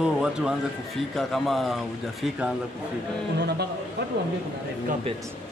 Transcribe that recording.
Watu waanze kufika, kama hujafika anza kufika. Unaona mpaka watu waambie kuna red carpet.